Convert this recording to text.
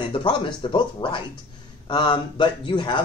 The problem is they're both right, but you have